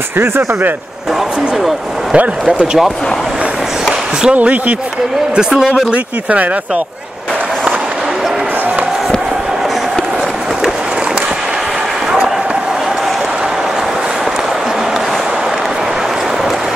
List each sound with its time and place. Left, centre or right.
0.2 s speech: right
2.1 s speech: right
4.4 s speech: right
5.3 s a man's voice: centre